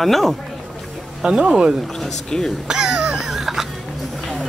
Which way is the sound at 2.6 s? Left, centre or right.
Centre.